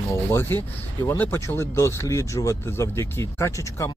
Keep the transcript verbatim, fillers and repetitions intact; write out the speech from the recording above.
І вони почали досліджувати завдяки качечкам.